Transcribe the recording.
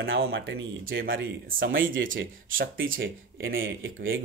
બનાવવા માટેની જે મારી સમય જે છે, શક્તિ છે, એને એક વેગ.